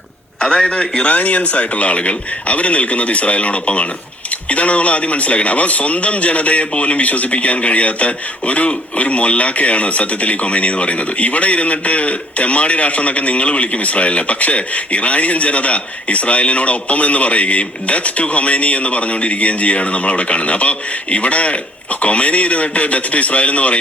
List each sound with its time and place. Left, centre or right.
0.3 s a man's voice: centre; by 23.7 s left